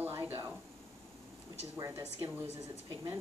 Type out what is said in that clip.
Vitiligo, which is where the skin loses its pigment.